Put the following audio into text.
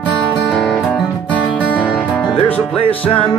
There's a place I